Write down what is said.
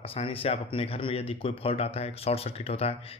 आसानी से आप अपने घर में यदि कोई फॉल्ट आता है, शॉर्ट सर्किट होता है।